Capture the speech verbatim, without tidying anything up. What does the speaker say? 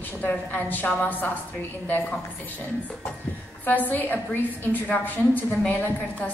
Dikshitar and Shama Sastri in their compositions. Firstly, a brief introduction to the Melakarta.